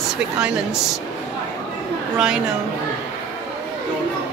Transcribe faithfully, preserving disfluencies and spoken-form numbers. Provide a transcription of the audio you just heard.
Pacific Islands. Rhino.